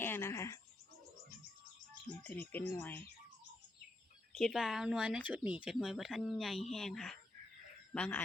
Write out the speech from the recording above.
งนะคะ นี่ตัวนี้เป็นหน่วย คิดว่าหน่วยในชุดนี้จะหน่วยบ่ทันใหญ่แฮงค่ะ บางอัน